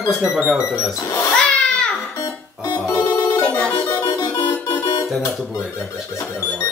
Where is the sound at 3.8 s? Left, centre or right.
Left.